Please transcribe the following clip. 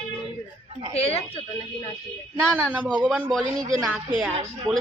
খেয়ে যাচ্ছ তো নাকি না খেয়ে? না না না, ভগবান বলেনি যে না খেয়ে আয়, বলে।